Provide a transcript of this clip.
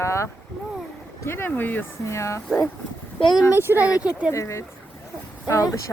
Yine mi uyuyorsun ya? Benim meşhur hareketim. Evet. Aldı.